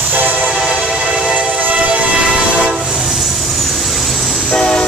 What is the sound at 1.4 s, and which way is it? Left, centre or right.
Train, right.